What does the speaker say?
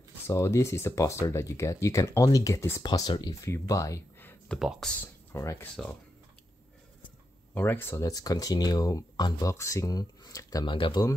So this is the poster that you get. You can only get this poster if you buy the box. Alright, so let's continue unboxing the Magabom.